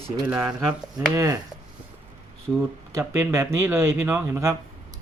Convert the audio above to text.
เสียเวลานะครับนี่ สูตรจะเป็นแบบนี้เลยพี่น้องเห็นไหมครับ